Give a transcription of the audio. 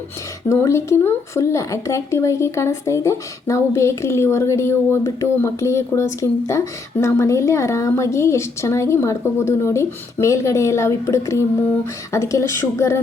ನೋಡಲಿಕ್ಕೂ full attractive ಆಗಿ ಕಾಣಿಸ್ತಾ ಇದೆ. ನಾವು ಬೇಕ್ರಿಲಿ ಹೊರಗಡೆ ಹೋಗ್ಬಿಟ್ಟು ಮಕ್ಕಳಿಗೆ ಕೊಡೋದಕ್ಕಿಂತ ನಾವು ಮನೆಯಲ್ಲೇ ಆರಾಮಾಗಿ ಎಷ್ಟು ಚೆನ್ನಾಗಿ ಮಾಡ್ಕೋಬೋದು ನೋಡಿ. ಮೇಲ್ಗಡೆ ಎಲ್ಲ ವಿಪ್ಡ್ ಕ್ರೀಮು, ಅದಕ್ಕೆಲ್ಲ ಶುಗರ್.